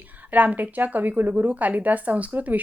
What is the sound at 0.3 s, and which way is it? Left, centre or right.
A woman's voice, right.